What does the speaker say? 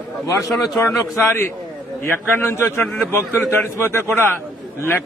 వర్షంలో చూడండి ఒకసారి, ఎక్కడి నుంచి వచ్చినటువంటి భక్తులు తడిసిపోతే కూడా.